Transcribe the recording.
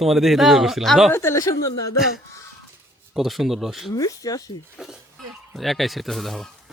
তোমার দেখে তো বিয়ে করছিলাম। দাও। তাহলে সুন্দর না, দাও। কত সুন্দর রস। মিষ্টি আসি। একাই ছিটতেছে দেখো।